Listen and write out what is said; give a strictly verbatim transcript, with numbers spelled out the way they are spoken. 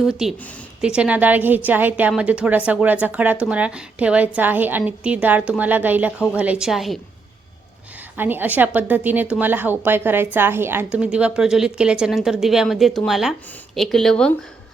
होती ती चणा डाळ घ्यायची आहे. त्यामध्ये थोडासा गुळाचा खडा तुम्हाला ठेवायचा आहे आणि ती डाळ तुम्हाला गाईला खाऊ घालायची आहे. आणि अशा पद्धतीने तुम्हाला हा उपाय करायचा आहे. आणि तुम्ही दिवा प्रज्वलित केल्याच्या नंतर दिव्यामध्ये तुम्हाला एक लवंग.